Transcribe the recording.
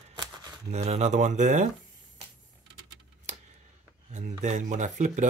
And then another one there. And then when I flip it